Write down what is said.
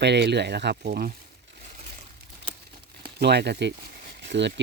ไปเรื่อยๆแล้วครับผม หน่วยก็สิเกิด